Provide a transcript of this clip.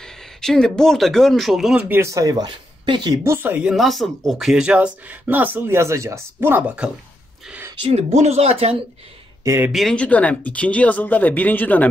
Şimdi burada görmüş olduğunuz bir sayı var. Peki bu sayıyı nasıl okuyacağız? Nasıl yazacağız? Buna bakalım. Şimdi bunu zaten birinci dönem ikinci yazılıda ve birinci dönem